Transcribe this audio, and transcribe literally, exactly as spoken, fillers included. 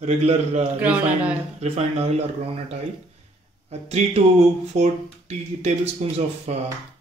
regular uh, refined, Groundnut oil. refined oil or groundnut oil. Uh, three to four tea tablespoons of uh,